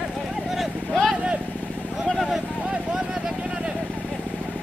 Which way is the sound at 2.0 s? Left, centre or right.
Centre.